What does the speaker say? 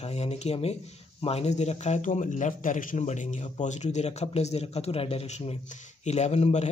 यानी कि हमें माइनस दे रखा है तो हम लेफ्ट डायरेक्शन में बढ़ेंगे, और पॉजिटिव दे रखा, प्लस दे रखा तो राइट डायरेक्शन में। 11 नंबर है।